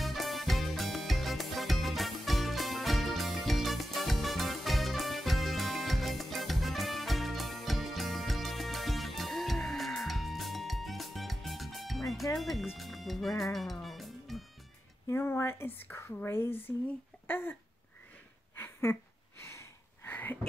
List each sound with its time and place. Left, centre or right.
0.0 s music: centre
12.4 s speech: centre
15.0 s speech: left
17.3 s babbling: left
18.6 s a sound: left